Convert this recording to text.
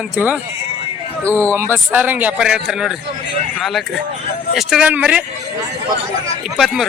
ಅಂತೀವು. ಇವು 9,000 ಹಂಗೆ ವ್ಯಾಪಾರ ಹೇಳ್ತಾರೆ ನೋಡ್ರಿ ಮಾಲಕ್ರು. ಎಷ್ಟದ ಮರಿ? 23.